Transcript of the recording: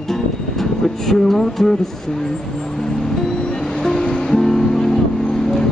But you won't do the same.